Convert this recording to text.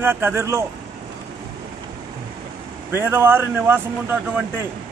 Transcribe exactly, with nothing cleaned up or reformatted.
కదిరిలో పేదవారి నివాసం ఉన్నటువంటి.